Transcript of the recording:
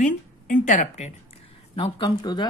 Been interrupted. Now come to the